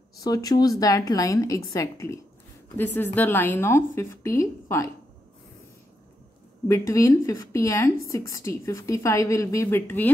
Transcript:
So choose that line exactly. This is the line of 55. Between 50 and 60. 55 will be between.